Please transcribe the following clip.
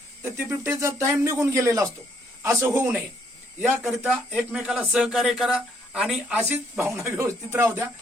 तर ते बिबट्याचा टाइम निघून गेलेला असतो. असं होऊ नये याकरिता एकमेकाला सहकार्य करा आणि अशीच भावना व्यवस्थित राहू द्या.